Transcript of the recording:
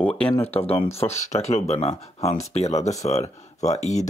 Och en av de första klubbarna han spelade för var.